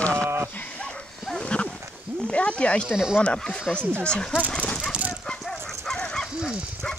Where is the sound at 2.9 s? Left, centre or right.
Centre.